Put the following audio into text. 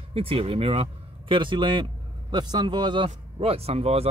Interior mirror, courtesy lamp, left sun visor, right sun visor.